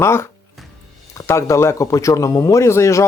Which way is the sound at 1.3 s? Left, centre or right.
Left.